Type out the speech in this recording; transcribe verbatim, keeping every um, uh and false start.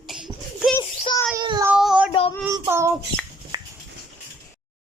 พี่ซอยโลดมโปง